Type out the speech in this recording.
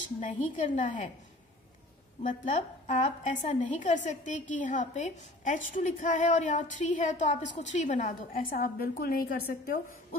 नहीं करना है। मतलब आप ऐसा नहीं कर सकते कि यहाँ पे H2 लिखा है और यहाँ 3 है तो आप इसको 3 बना दो, ऐसा आप बिल्कुल नहीं कर सकते हो।